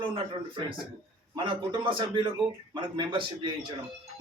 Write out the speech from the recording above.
ఉన్నటువంటి ఫ్రెండ్స్, మన కుటుంబ సభ్యులకు మనకు మెంబర్షిప్ చేయించడం.